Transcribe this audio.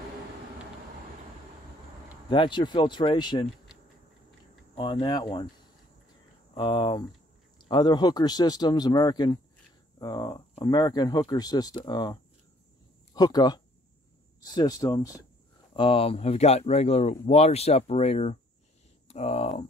That's your filtration on that one. Other hooker systems, American hooker system, Hookah systems, have got regular water separator.